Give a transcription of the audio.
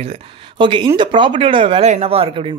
Okay, இந்த ப்ராப்பர்ட்டியோட விலை என்னவா இருக்குது அப்படின்னு.